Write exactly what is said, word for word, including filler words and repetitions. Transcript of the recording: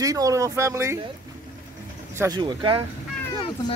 Zien, All in One Family. Sazou. Ja, wat een.